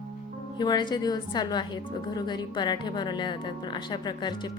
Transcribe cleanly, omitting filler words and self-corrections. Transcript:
हिवाळ्याचे दिवस चालू आहेत, घरोघरी पराठे बनवले जातात, पण अशा प्रकारचे.